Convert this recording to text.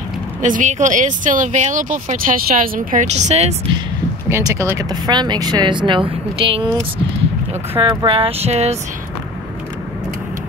This vehicle is still available for test drives and purchases. We're going to take a look at the front, make sure there's no dings, no curb rashes.